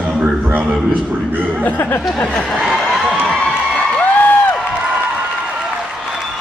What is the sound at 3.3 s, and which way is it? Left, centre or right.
Crowd, left.